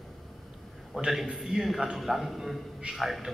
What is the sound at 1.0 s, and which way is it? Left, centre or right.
Speech, right.